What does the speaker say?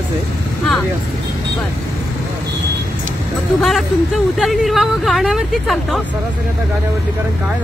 घरी असते. बर, मग तुम्हाला तुमचं उदरनिर्वाह गाण्यावरती चालतो? सरासरी आता गाण्यावरती, कारण काय.